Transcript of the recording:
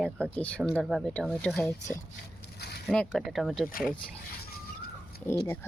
দেখো কি সুন্দরভাবে টমেটো হয়েছে, অনেক কটা টমেটো ধরেছে। এই দেখো।